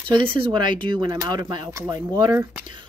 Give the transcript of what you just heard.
So this is what I do when I'm out of my alkaline water.